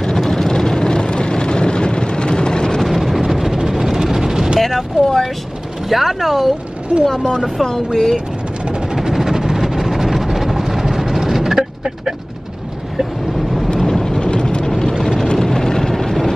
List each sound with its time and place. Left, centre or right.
0.3 s vehicle: centre
2.8 s vehicle: centre
4.6 s a sound: centre
5.9 s speech: centre
6.9 s speech: left
9.0 s vehicle: centre
13.7 s vehicle: centre
14.2 s vehicle: left
14.7 s vehicle: centre